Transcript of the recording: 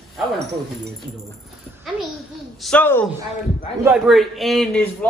I want to post it yet, you know. I'm gonna eat these. So, we about to end this vlog.